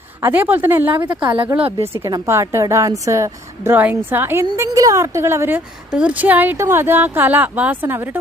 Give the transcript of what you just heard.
അതേപോലെ തന്നെ എല്ലാവിധ കലകളും അഭ്യസിക്കണം. പാട്ട്, ഡാൻസ്, ഡ്രോയിങ്സ്, എന്തെങ്കിലും ആർട്ടുകൾ അവർ തീർച്ചയായിട്ടും അത് ആ കല വാസന അവരുടെ.